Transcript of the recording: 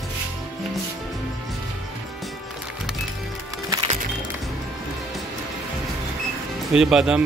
ये बादाम।